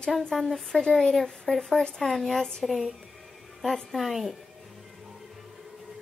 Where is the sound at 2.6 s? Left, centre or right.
Centre.